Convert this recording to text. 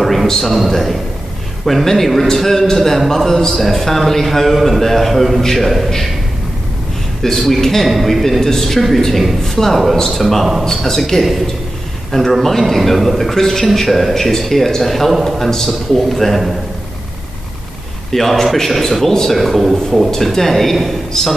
Sunday, when many return to their mothers, their family home and their home church. This weekend we've been distributing flowers to mums as a gift and reminding them that the Christian Church is here to help and support them. The archbishops have also called for today, Sunday,